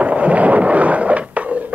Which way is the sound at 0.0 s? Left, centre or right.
Right.